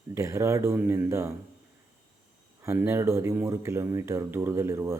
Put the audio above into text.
ಡೆಹ್ರಾಡೂನ್ನಿಂದ 12-13 kilometre ದೂರದಲ್ಲಿರುವ.